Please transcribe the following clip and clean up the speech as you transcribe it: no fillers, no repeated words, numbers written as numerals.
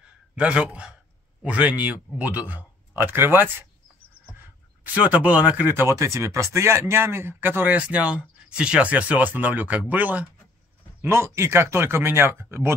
Даже уже не буду открывать. Все это было накрыто вот этими простынями, которые я снял. Сейчас я все восстановлю, как было. Ну и как только у меня будут